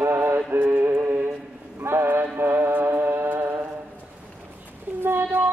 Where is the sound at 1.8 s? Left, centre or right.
Right.